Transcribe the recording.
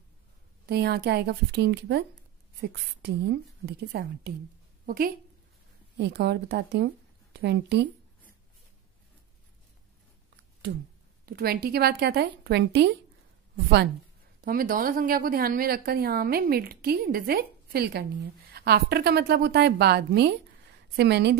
तो यहाँ क्या आएगा 15 के बाद 16, देखिए 17। ओके, एक और बताती हूँ, 22, तो 20 के बाद क्या आता है 21। तो हमें दोनों संख्या को ध्यान में रखकर यहाँ हमें मिड की डिजिट फिल करनी है। आफ्टर का मतलब होता है बाद में, से मैंने।